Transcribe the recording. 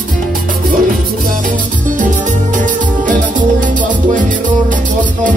No discutamos, que la culpa fue mi error por no.